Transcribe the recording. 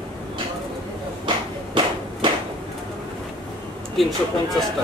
350 টাকা।